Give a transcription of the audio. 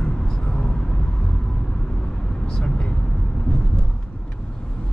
So Sunday.